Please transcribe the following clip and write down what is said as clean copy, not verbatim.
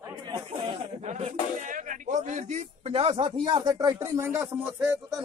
اوہ ویر جی، 50-60 ہزار تے ٹریکٹر ہی مہنگا، سموسے توں تہانوں۔